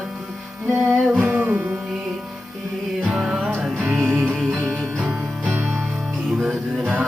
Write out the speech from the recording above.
නෑ වූයේ ඒ වාගේ. කිමද?